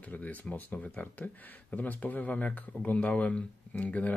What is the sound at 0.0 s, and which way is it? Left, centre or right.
Speech, left.